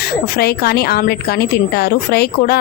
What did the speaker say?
Fry కానీ omelette కానీ తింటారు. ఫ్రై కూడా.